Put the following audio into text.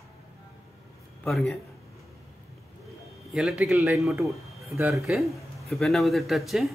பாருங்கள், electrical line மட்டும் இதாக இருக்குது. இப்போ என்ன ஆகுது, டச்சு.